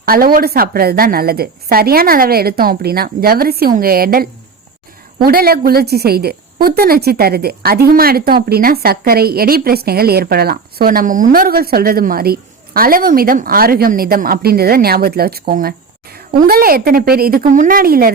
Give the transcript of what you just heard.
அளவோடு சாப்பிட்றது தான் நல்லது. சரியான அளவை எடுத்தோம் அப்படின்னா ஜவ்வரிசி உங்க உடலை குளிர்ச்சி செய்து புத்துணர்ச்சி தருது. அதிகமா எடுத்தோம் அப்படின்னா சர்க்கரை, எடை பிரச்சனைகள் ஏற்படலாம். ஸோ நம்ம முன்னோர்கள் சொல்றது மாதிரி அளவு மிதம் ஆரோக்கியம் நிதம் அப்படின்றத ஞாபகத்துல வச்சுக்கோங்க. உங்கள எத்தனை பேர் இதுக்கு முன்னாடியில